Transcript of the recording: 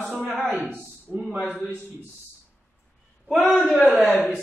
Sou minha raiz, 1 mais 2x. Quando eu elevo